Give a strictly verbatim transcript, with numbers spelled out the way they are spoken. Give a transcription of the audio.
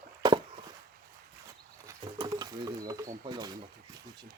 Şurayı da biraz pompayla alayım bakayım şu için.